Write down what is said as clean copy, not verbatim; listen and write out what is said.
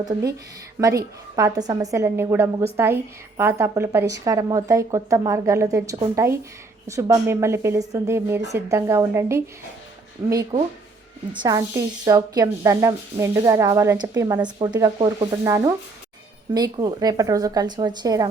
అవుతుంది. మరి పాత సమస్యలన్నీ కూడా ముగుస్తాయి. పాత అప్పులు పరిష్కారం అవుతాయి. కొత్త మార్గాలు తెరుచుకుంటాయి. శుభం మిమ్మల్ని పిలుస్తుంది. మీరు సిద్ధంగా ఉండండి. మీకు శాంతి, సౌఖ్యం, ధనం మెండుగా రావాలని చెప్పి మనస్ఫూర్తిగా కోరుకుంటున్నాను. మీకు రేపటి రోజు కలిసి వచ్చే.